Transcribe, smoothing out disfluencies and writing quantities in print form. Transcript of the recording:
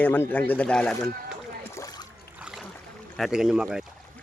Man lang dadadala doon. Tingnan nyo mga.